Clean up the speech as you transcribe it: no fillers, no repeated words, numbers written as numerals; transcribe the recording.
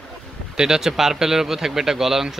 তো এটা হচ্ছে পার্পেলের উপর থাকবে, এটা গলার অংশ।